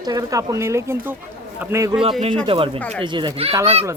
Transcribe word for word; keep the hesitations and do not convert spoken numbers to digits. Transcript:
টাকার কাপড় নিলে কিন্তু আপনি এগুলো আপনি নিতে পারবেন। এই যে দেখেন কালারগুলো।